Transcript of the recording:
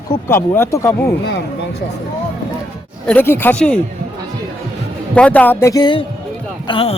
খুব কাবু, এত কাবু। এটা কি খাসি? কয় দাঁত দেখি?